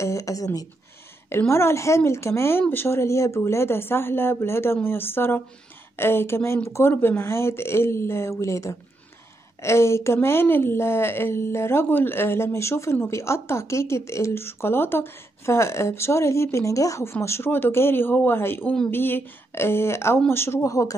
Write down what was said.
أزمات. المرأة الحامل كمان بشارة ليها بولادة سهلة، بولادة ميسرة، كمان بقرب ميعاد الولادة. كمان الرجل لما يشوف انه بيقطع كيكة الشوكولاتة فبشارة ليه بنجاحه في مشروع تجاري هو هيقوم بيه، أو مشروع هو كان.